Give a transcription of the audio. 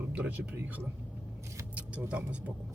До речі, приїхали. Це отам збоку.